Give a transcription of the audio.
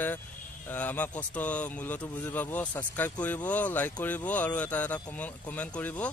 আমাৰ কষ্ট মূল্যটো বুজি পাব। ছাবস্ক্ৰাইব কৰিব, লাইক কৰিব আৰু এটা এটা কমেণ্ট কৰিব।